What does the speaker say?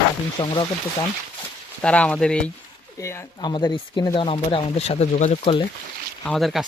Cutting সংগ্রহ করতে চান, তারা আমাদের স্ক্রিনে দেওয়া নম্বরে আমাদের সাথে যোগাযোগ করলে আমাদের কাছ।